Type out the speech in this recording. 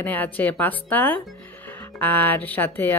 এখানে আছে পাস্তা, আর সাথে।